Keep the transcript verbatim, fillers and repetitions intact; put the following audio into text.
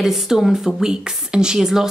It has stormed for weeks and she has lost.